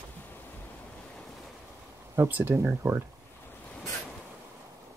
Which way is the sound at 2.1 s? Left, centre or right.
Right.